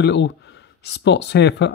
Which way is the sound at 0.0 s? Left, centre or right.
Left.